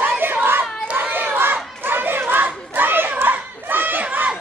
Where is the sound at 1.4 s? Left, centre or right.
Right.